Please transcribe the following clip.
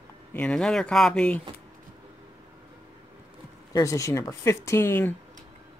And another copy. There's issue number 15.